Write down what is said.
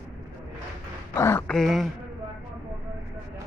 Okay.